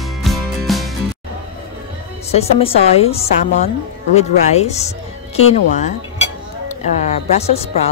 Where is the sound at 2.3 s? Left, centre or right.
Centre.